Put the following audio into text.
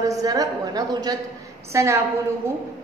الزرع ونضجت سنابله.